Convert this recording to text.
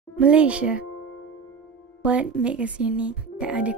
Malaysia. What makes us unique that other